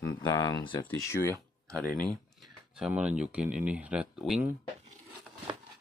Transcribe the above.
Tentang safety shoe ya. Hari ini saya mau nunjukin ini Red Wing.